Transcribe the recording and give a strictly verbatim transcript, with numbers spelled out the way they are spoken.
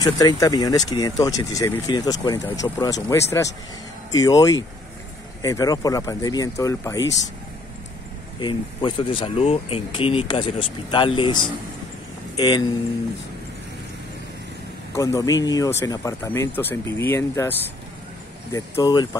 Treinta millones quinientos ochenta y seis mil quinientos cuarenta y ocho pruebas o muestras, y hoy enfermos por la pandemia en todo el país, en puestos de salud, en clínicas, en hospitales, en condominios, en apartamentos, en viviendas de todo el país.